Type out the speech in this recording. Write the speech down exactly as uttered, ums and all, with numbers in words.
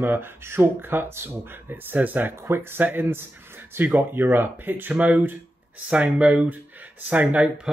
Uh, shortcuts, or it says uh, quick settings. So you've got your uh, picture mode, sound mode, sound output.